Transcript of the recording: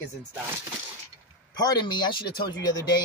Is in stock. Pardon me, I should have told you the other day.